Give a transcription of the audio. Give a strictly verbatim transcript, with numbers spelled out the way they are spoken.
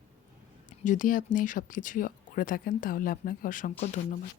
যদি আপনি সব কিছুই করে থাকেন তাহলে আপনাকে অসংখ্য ধন্যবাদ।